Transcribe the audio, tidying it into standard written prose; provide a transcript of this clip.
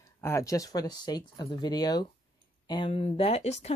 just for the sake of the video. And that is kind